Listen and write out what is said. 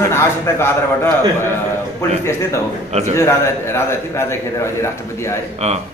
आवश्यकताको आधारबाट politics यस्तै त हो। हिजो राजा थियो, राजा खेदेर अहिले राष्ट्रपति आए।